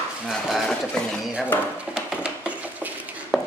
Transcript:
หน้าตาก็จะเป็นอย่างนี้ครับผม